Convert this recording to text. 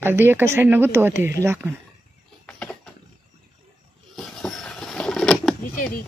आधी एका साईडनं गुतवा ते झाकण.